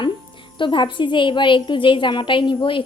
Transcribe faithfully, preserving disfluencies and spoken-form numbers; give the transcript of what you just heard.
তো ভাবছি যে এবার একটু যেই জামাটাই নিব।